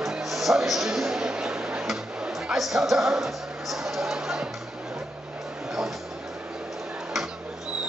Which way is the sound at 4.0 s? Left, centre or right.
Centre.